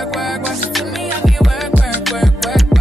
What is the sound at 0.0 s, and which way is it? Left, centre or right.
Music, centre.